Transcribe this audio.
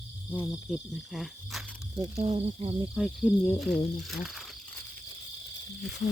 ก็มาเก็บนะคะ แต่ก็นะคะไม่ค่อยขึ้นเยอะเลยนะคะ ไม่ค่อย